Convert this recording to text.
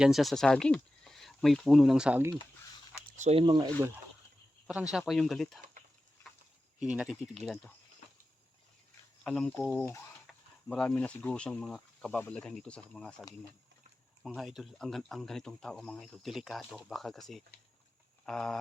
Diyan siya sa saging. May puno ng saging. So ayun mga idol, parang siya pa yung galit. Hindi natin titigilan to. Alam ko marami na siguro siyang mga kababalagan dito sa mga sagingan. Mga idol, ang ganitong tao mga idol, delikado. Baka kasi